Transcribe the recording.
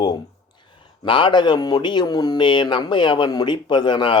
நாடகம் முடியும் முன்னே நம்மை அவன் முடிப்பதனால்.